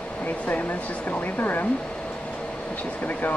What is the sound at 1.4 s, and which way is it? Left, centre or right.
Speech, left.